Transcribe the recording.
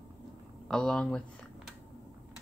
Along with.